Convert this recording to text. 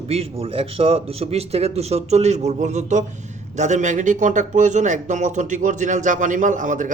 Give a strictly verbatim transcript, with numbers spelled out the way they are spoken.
বিশ ভোল্ট, একশো দুশো বিশ থেকে দুশো চল্লিশ ভোল্ট পর্যন্ত। যাদের ম্যাগনেটিক কন্ট্যাক্ট প্রয়োজন, একদম অথেন্টিক অরিজিনাল জাপানি মাল আমাদের।